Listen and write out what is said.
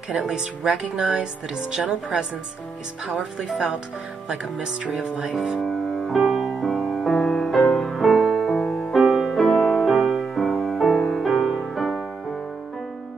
can at least recognize that his gentle presence is powerfully felt like a mystery of life.